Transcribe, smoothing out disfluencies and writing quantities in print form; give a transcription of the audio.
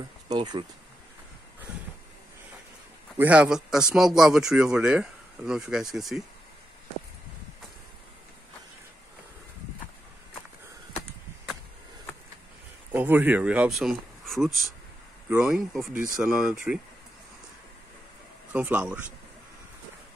Smell of fruit. We have a small guava tree over there. I don't know if you guys can see. Over here we have some fruits growing of this another tree. Some flowers.